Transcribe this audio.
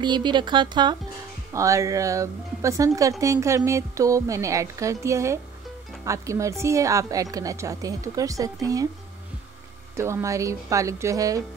लिए भी रखा था और पसंद करते हैं घर में, तो मैंने ऐड कर दिया है। आपकी मर्ज़ी है, आप ऐड करना चाहते हैं तो कर सकते हैं। तो हमारी पालक जो है।